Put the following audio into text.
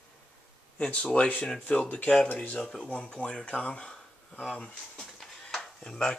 Insulation had filled the cavities up at one point or time. And back